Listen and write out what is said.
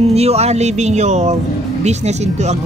You are leaving your business into a